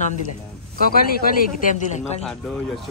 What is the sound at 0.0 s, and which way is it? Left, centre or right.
Speech, left.